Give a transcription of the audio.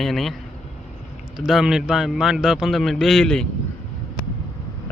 અહીંયા નહીં તો 10 મિનિટ, માંડ 10-15 મિનિટ બેસી લઈ.